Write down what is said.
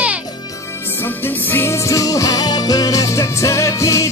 Something seems to happen after Turkey.